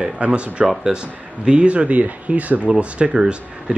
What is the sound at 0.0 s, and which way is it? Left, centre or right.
Speech, right.